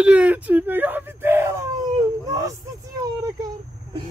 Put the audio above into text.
Gente, pegar a vitela, mano. Nossa senhora, cara.